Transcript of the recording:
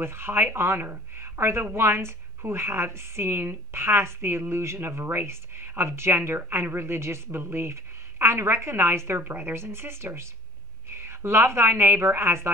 With high honor are the ones who have seen past the illusion of race, of gender, and religious belief, and recognize their brothers and sisters. Love thy neighbor as